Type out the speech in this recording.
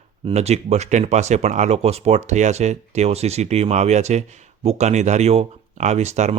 નજીક bus stand પાસે પણ આ લોકો સ્પોટ થયા છે. તેઓ સીસીટીવીમાં આવ્યા છે. બુકાની ધારીઓ આ વિસ્તારમાં.